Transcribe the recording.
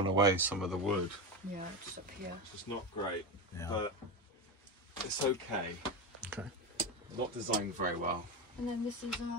Away some of the wood. Yeah, just up here. It's not great, but it's okay. Okay. Not designed very well. And then this is our